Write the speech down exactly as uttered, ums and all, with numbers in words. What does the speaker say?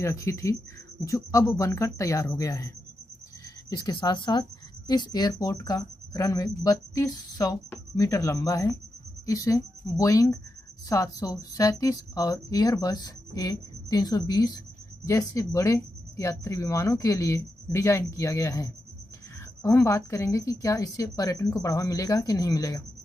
रखी थी, जो अब बनकर तैयार हो गया है। इसके साथ साथ इस एयरपोर्ट का रनवे बत्तीस सौ मीटर लंबा है। इसे बोइंग सात सौ सैंतीस और एयरबस ए तीन सौ बीस जैसे बड़े यात्री विमानों के लिए डिजाइन किया गया है। अब हम बात करेंगे कि क्या इससे पर्यटन को बढ़ावा मिलेगा कि नहीं मिलेगा।